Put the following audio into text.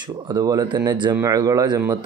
അതുപോലെ തന്നെ ജംഉകളെ ജമ്മത്ത്.